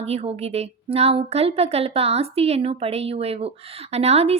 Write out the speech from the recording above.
ಹೋಗಿದೆ. ನಾವು ಕಲ್ಪ ಕಲ್ಪ ಆಸ್ತಿಯನ್ನು ಪಡೆಯುವೆವು. ಅನಾದಿ.